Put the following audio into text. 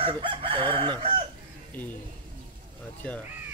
ఎవరున్నా ఈ హత్య.